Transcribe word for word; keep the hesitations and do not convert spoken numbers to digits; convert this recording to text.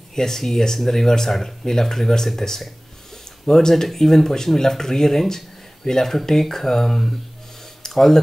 S E S in the reverse order. We'll have to reverse it this way. Words at even position, we'll have to rearrange. We'll have to take um, all the